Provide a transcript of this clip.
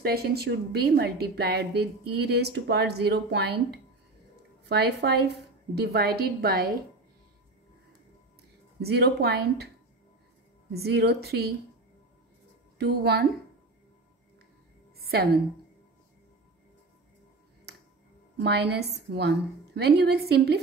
Expression should be multiplied with e raised to power 0.55 divided by 0.03217 minus 1. When you will simplify